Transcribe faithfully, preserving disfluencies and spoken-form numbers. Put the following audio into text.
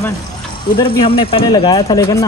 उधर भी हमने पहले लगाया था, लेकिन ना।